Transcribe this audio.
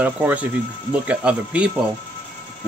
But of course, if you look at other people,